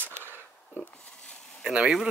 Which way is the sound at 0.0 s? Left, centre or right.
Right.